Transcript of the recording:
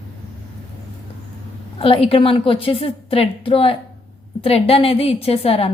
అలా ఇక్కడ మనకు వచ్చేసి థ్రెడ్ అనేది ఇచ్చేసారు.